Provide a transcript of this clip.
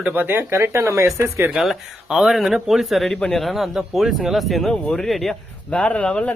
பாத்தீங்கன்னா கரெக்டா நம்ம எஸ்எஸ்கே இருக்கான்ல, அவர் வந்து போலீஸை ரெடி பண்ணிடுறாங்க. அந்த போலீஸுங்க எல்லாம் சேர்ந்து ஒரே அடியா வேற லெவல்ல.